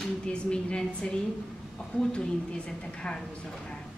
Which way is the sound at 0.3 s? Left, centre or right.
Left.